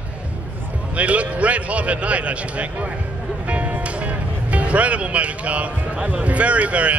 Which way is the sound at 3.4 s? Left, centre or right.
Right.